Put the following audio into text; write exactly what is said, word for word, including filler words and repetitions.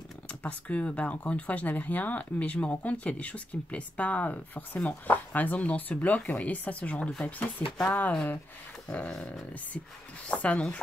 Parce que, bah, encore une fois, je n'avais rien, mais je me rends compte qu'il y a des choses qui ne me plaisent pas euh, forcément. Par exemple, dans ce bloc, vous voyez, ça, ce genre de papier, c'est pas... Euh, euh, c'est ça non plus.